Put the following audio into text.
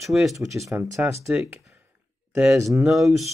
Twist, which is fantastic. There's no